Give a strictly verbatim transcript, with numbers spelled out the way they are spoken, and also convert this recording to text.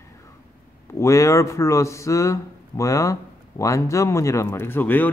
Where 플러스 뭐야? 완전문이란 말이야. 그래서 where.